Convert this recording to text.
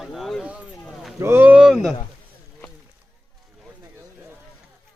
Govinda.